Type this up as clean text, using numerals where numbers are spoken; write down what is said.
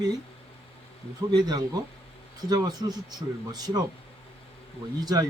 소비에 대한 거, 투자와 순수출, 뭐 실업, 뭐 이자.